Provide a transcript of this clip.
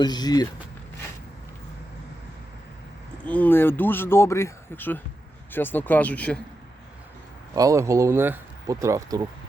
Ножі не дуже добрі, якщо чесно кажучи. Але головне по трактору.